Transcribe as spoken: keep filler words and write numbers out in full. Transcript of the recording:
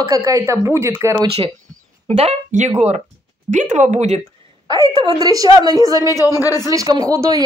Какая-то будет, короче. Да, Егор? Битва будет. А этого дрыща она не заметила. Он говорит, слишком худой.